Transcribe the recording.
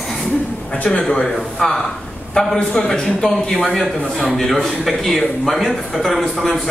О чем я говорил? Там происходят очень тонкие моменты, на самом деле, очень такие моменты, в которые мы становимся.